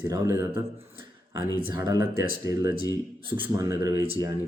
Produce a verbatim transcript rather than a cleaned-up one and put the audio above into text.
स्थिरावल्या जातात आणि झाडाला त्या स्टेजला जी सूक्ष्म अन्नद्रव्याची आणि.